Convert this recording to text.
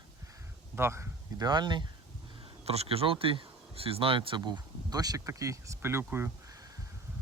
Дах ідеальний, трошки жовтий. Всі знають, це був дощик такий з пилюкою.